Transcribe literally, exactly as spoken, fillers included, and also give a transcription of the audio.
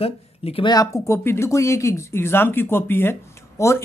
लिखिए, मैं आपको कॉपी, देखो ये एक एग्जाम की कॉपी है और।